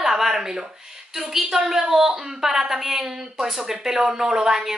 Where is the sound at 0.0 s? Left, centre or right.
Centre.